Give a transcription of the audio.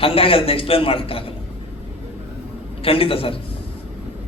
ಹಂಗಾಗಿ ಅದನ್ನ ಎಕ್ಸ್ಪ್ಲೇನ್ ಮಾಡೋಕ್ಕಾಗಲ್ಲ. ಖಂಡಿತ ಸರ್.